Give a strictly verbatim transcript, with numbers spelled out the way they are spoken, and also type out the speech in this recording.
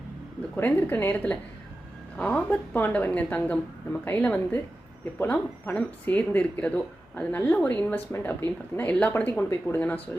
இந்த குறைந்திருக்கிற நேரத்தில் ஆபத் பாண்டவங்க தங்கம். நம்ம கையில் வந்து எப்போல்லாம் பணம் சேர்ந்து இருக்கிறதோ அது நல்ல ஒரு இன்வெஸ்ட்மெண்ட் அப்படின்னு பார்த்தீங்கன்னா எல்லா பணத்தையும் கொண்டு போய் போடுங்க நான் சொல்ல.